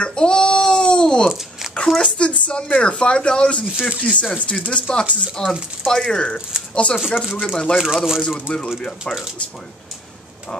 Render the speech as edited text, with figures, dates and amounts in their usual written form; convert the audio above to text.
Oh! Crested Sunmare, $5.50. Dude, this box is on fire. Also, I forgot to go get my lighter, otherwise it would literally be on fire at this point.